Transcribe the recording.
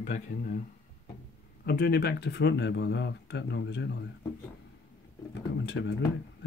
Back in now. I'm doing it back to front now, by the way. I don't normally do it like that. That wasn't too bad, was it?